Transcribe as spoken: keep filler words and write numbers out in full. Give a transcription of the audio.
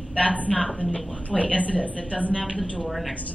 That's not the new one. Wait, yes it is. It doesn't have the door next to